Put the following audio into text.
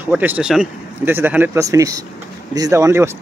Water station. This is the 100 plus finish. This is the only.